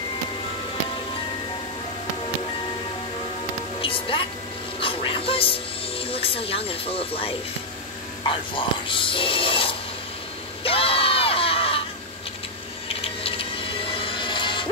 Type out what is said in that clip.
Is that Krampus? He looks so young and full of life. I was.